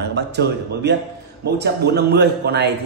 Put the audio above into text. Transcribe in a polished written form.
Các bác chơi thì mới biết. Mẫu chép 450 con này.